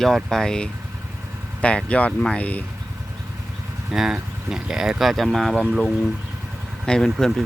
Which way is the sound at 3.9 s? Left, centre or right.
Centre.